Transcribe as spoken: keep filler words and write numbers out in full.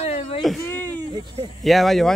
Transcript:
Ya va Giovanni.